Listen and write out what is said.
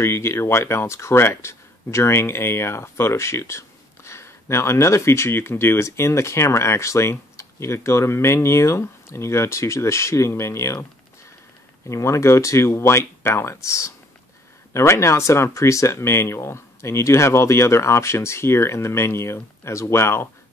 You get your white balance correct during a photo shoot. Now another feature you can do is in the camera actually, you could go to menu and you go to the shooting menu and you want to go to white balance. Now right now it's set on preset manual, and you do have all the other options here in the menu as well.